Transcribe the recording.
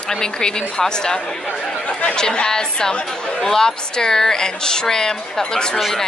I've been craving pasta. Jim has some lobster and shrimp. That looks really nice.